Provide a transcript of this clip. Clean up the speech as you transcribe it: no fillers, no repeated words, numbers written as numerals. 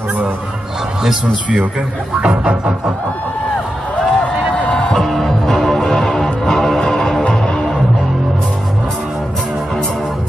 This one's for you, okay?